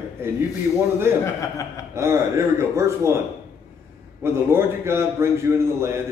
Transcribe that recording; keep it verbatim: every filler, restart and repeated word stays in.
And you be one of them. All right, here we go. Verse one. When the Lord your God brings you into the land